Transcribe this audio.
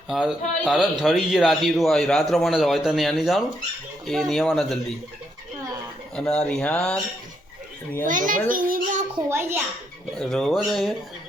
હા, તારે ઠરી ગઈ રાતી તો આ રાત રવાના જ હોય, તને નહીં જવાનું, એ નહીં આવવાના જલ્દી. અને આ રિહાન, રિહાન રમે છે? ટીવીમાં ખોવાઈ ગયા. રોવે છે એ.